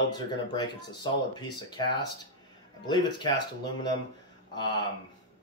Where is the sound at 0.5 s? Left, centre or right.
Centre.